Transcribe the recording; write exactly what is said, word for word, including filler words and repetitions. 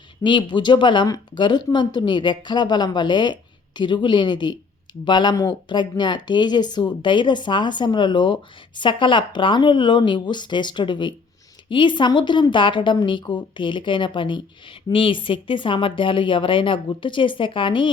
నీ భుజబలం గరుత్మంతుని రెక్కల బలం వలె తిరుగులేనిది. బలము, ప్రజ్ఞ, తేజస్సు, ధైర్య సాహసములలో సకల ప్రాణులలో నీవు శ్రేష్ఠుడివి. ఈ సముద్రం దాటడం నీకు తేలికైన పని. నీ శక్తి సామర్థ్యాలు ఎవరైనా గుర్తు చేస్తే కానీ.